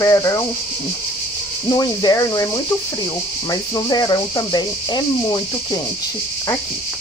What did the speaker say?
Verão, no inverno é muito frio, mas no verão também é muito quente aqui.